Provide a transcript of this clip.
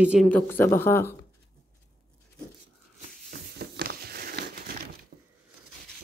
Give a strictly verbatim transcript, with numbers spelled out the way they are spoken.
yüz iyirmi doqquza baxaq.